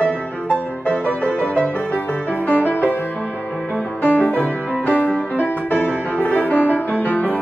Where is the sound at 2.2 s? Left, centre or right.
Left.